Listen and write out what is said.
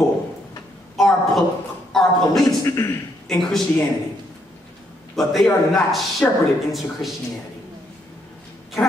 Are policed in Christianity, but they are not shepherded into Christianity. Can I